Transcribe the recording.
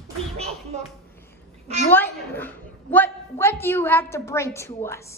We make more. What do you have to bring to us?